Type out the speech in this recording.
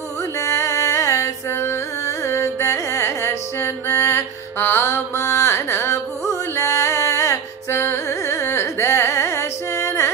సందర్శన, ఆ మానవుల సందర్శన.